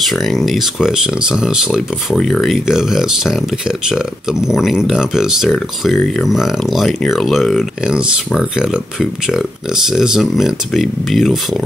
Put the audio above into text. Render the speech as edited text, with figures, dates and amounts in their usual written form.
Answering these questions honestly before your ego has time to catch up. The morning dump is there to clear your mind, lighten your load, and smirk at a poop joke. This isn't meant to be beautiful.